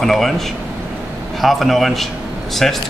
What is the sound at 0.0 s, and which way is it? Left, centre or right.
Speech, centre.